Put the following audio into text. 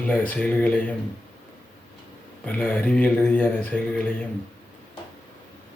செயல்களையும் பல அறிவியல் ரீதியான செயல்களையும்.